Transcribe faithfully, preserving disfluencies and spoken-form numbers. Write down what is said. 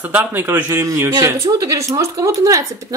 Стандартные, короче, ремни вообще. Не, ну почему ты говоришь, может, кому-то нравится.